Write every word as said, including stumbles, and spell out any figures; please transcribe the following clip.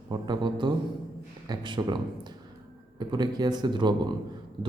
ভরটা কত? একশো গ্রাম। এরপরে কি আছে? দ্রবণ।